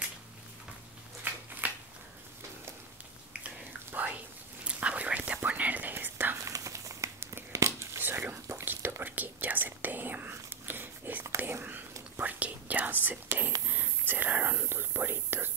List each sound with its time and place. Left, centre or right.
1.6 s a sound: right
3.4 s whispering: right
6.3 s whispering: right
8.0 s whispering: right